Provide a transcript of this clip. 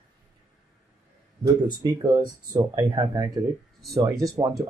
Bluetooth speakers. So I have connected it. So I just want to